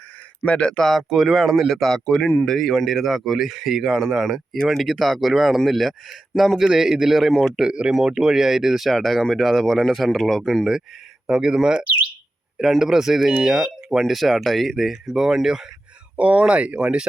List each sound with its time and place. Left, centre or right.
0.4 s speech: left
0.9 s speech: centre
1.7 s speech: centre
6.7 s speech: centre
7.2 s speech: centre
7.6 s speech: right; by 10.7 s centre
11.3 s speech: centre
12.8 s speech: centre
14.0 s speech: centre
15.0 s speech: centre
16.1 s speech: right